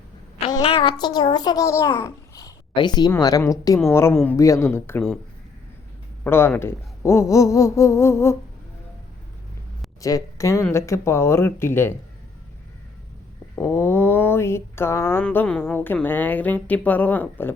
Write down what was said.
അണ്ണാ, കുറച്ച് ജ്യൂസ് തരുമോ? ഗൈസ്, ഈ മരം മുട്ടി മോറ മുമ്പിൽ വന്ന് നിൽക്കണു. ഇവിടെ വാങ്ങിട്ട്. ഓ ഓ ഓ ഓ ഓ ഓ, ചെക്കൻ എന്തൊക്കെ പവർ കിട്ടില്ലേ? ഓ, ഈ കാന്തം. Okay, magnetic power.